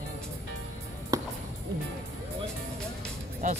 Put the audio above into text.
That was